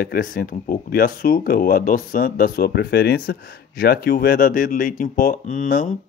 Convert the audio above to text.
Acrescenta um pouco de açúcar ou adoçante da sua preferência, já que o verdadeiro leite em pó não